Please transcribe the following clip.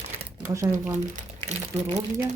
Бажаю вам здоров'я.